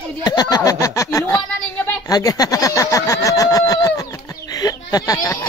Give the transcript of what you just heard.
Iluwa na ninyo be. Aga.